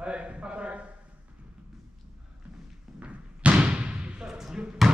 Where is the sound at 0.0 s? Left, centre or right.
Right.